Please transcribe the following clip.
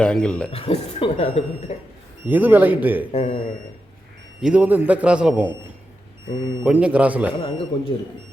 ஆங்கிளில். இது விலகிட்டு இது வந்து இந்த கிராஸில் போகும், கொஞ்சம் கிராஸில். ஆனால் அங்கே கொஞ்சம் இருக்குது.